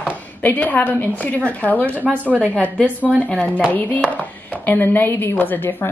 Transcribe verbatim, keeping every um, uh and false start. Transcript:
They did have them in two different colors at my store. They had this one and a navy, and the navy was a different